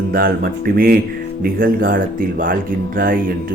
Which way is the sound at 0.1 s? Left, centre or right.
Right.